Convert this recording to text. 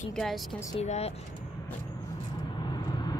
You guys can see that.